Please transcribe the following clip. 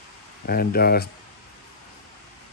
And